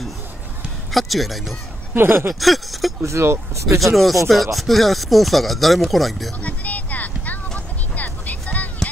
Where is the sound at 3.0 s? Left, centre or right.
Right.